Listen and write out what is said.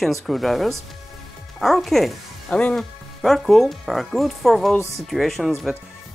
Screwdrivers are okay. I mean, they're cool, they're good for those situations that